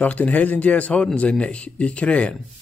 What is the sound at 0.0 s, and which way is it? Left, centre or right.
Speech, left.